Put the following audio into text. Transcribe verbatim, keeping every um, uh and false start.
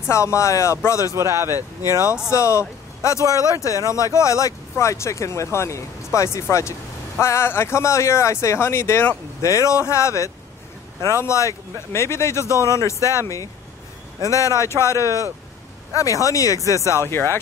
How my uh, brothers would have it, you know? So that's where I learned it. And I'm like, oh, I like fried chicken with honey, spicy fried chicken. I, I, I come out here, I say honey, they don't, they don't have it. And I'm like, maybe they just don't understand me. And then I try to, I mean, honey exists out here. Actually,